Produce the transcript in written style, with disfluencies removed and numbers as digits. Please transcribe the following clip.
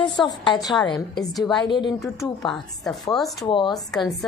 Of HRM is divided into two parts. The first was concerned